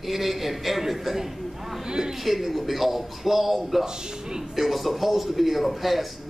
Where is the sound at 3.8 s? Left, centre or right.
Right.